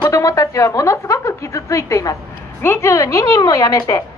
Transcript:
子どもたちはものすごく傷ついています。22人も辞めて。